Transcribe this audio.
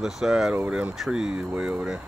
Other side over them trees way over there.